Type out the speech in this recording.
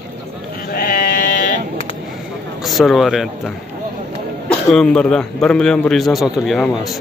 Qisir variantdan. 11dan 1 million 100 dan sotilgan hammasi.